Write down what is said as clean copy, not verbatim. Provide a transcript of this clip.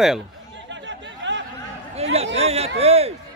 Belo. Já tem, já tem.